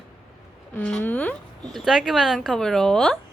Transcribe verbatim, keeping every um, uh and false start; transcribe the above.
음, 또 자그마한 컵으로.